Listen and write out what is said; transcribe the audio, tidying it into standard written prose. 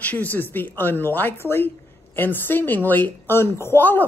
Chooses the unlikely and seemingly unqualified.